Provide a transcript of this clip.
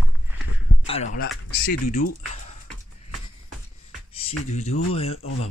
Alors là, c'est doudou. C'est doudou, on va